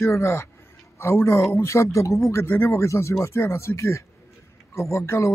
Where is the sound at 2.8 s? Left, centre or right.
Left.